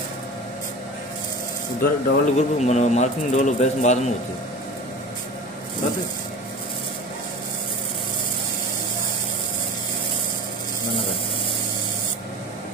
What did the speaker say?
उधर double group marking double base बाद में होती है। बना।